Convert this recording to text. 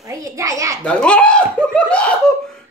Ay, ya, ya. ¡Oh!